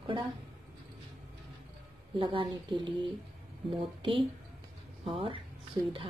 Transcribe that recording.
कड़ा, लगाने के लिए मोती और सुई।